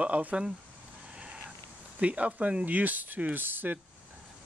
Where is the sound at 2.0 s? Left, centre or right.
Right.